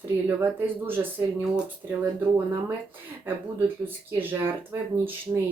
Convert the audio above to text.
Обстрілюватись, дуже сильні обстріли дронами, будуть людські жертви в нічний.